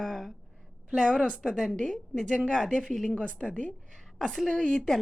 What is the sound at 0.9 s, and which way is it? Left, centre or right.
A woman's voice, centre.